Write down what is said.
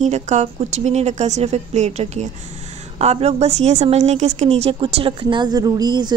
रखा, कुछ भी नहीं रखा, सिर्फ एक प्लेट रखी है। आप लोग बस ये समझ लें कि इसके नीचे कुछ रखना ज़रूरी।